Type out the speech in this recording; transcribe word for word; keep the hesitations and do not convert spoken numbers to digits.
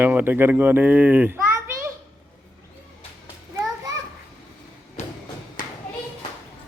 മറ്റേ കരങ്കുവാനേ.